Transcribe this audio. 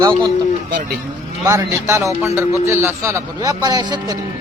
गाव कोणतं? बारडी. बारडी, तालुका पंढरपूर, जिल्हा सोलापूर. व्यापारी आहे, शेतकरी?